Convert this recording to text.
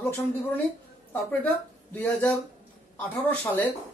লোকসান বিবরণী। তারপর এটা 2018 সালের।